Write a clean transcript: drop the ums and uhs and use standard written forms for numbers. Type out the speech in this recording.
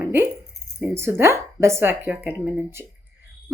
అండి. నేను సుధా, బసవాక్యూ అకాడమీ నుంచి.